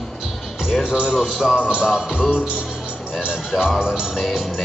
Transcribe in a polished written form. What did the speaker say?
Here's a little song about boots and a darling named